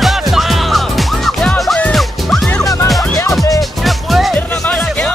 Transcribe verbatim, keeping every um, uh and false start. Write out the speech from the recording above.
¡Ya está! ¡Que hablen! ¡Pierna mala, que hablen! ¿Qué fue? ¡Pierna mala, que hablen!